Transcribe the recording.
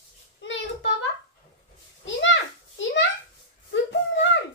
리나 이거 봐봐. 리나! 리나! 물풍선!